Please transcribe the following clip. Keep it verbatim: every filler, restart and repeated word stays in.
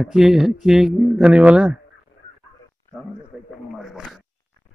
কি কি জানি বলে?